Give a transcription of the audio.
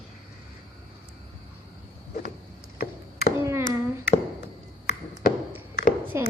นี่นะ เสียง